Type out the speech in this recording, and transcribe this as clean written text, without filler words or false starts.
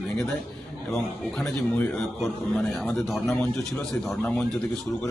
ভেঙে দেয় এবং ওখানে যে মানে আমাদের ধর্ণা মঞ্চ ছিল, সেই ধর্ণা মঞ্চ থেকে শুরু করে।